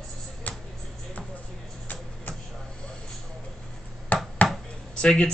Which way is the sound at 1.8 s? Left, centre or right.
Left.